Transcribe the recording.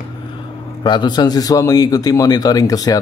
Ratusan siswa mengikuti monitoring kesehatan.